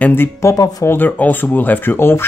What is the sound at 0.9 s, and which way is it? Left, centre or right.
Speech, left.